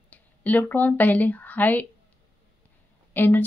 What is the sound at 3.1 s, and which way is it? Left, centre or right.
Speech, left.